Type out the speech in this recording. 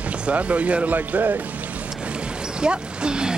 So I know you had it like that. Yep.